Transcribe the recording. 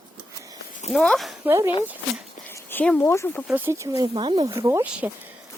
Ну, ми, в принципі, ще можемо попросити у моєї мами гроші.